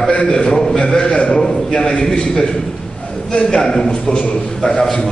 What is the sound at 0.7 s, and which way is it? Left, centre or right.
Speech, left.